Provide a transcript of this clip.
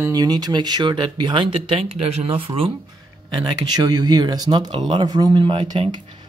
And you need to make sure that behind the tank there's enough room. And I can show you here, there's not a lot of room in my tank.